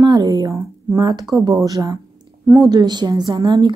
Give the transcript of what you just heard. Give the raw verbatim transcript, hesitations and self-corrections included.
Maryjo, Matko Boża, módl się za nami.